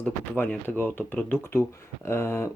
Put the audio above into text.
Do kupowania tego oto produktu.